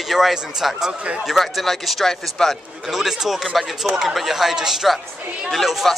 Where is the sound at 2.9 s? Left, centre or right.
Centre.